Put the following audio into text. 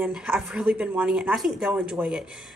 And I've really been wanting it, and I think they'll enjoy it.